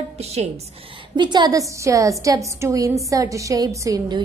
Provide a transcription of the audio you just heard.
Shapes. Which are the steps to insert shapes into